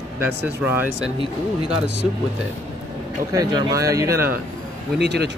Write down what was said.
That's his rice, and he got a soup with it. Okay, Jeremiah, we need you to try.